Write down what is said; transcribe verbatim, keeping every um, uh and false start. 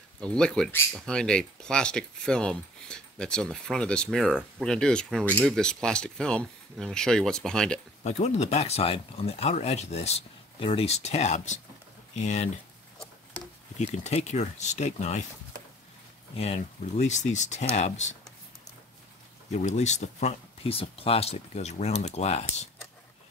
A liquid behind a plastic film that's on the front of this mirror. What we're gonna do is we're gonna remove this plastic film, and I'm gonna show you what's behind it. By going to the back side, on the outer edge of this, there are these tabs, and if you can take your steak knife and release these tabs, you'll release the front piece of plastic that goes around the glass.